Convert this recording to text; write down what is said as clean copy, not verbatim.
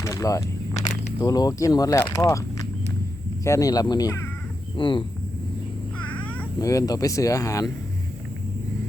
เรียบร้อย ตูโลกินหมดแล้วพอ แค่นี้ละมื้อนี้ มื้ออื่นต้องไปซื้ออาหาร